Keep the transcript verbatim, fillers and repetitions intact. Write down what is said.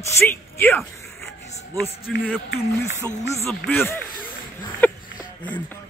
Cheat, yeah. He's lusting after Miss Elizabeth. And